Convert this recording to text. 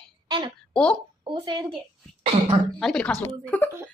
ऐनक। ओ। ओ से रुकिए। अरे पहले खांस लो।